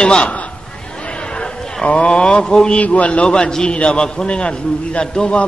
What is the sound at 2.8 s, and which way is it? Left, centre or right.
A man's voice, left.